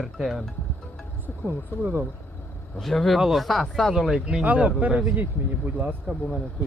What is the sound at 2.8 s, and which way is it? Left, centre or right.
Speech, centre.